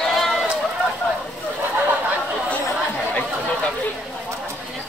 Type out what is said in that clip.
ไอ้ขอโทษครับ